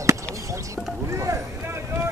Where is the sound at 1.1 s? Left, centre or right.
Right.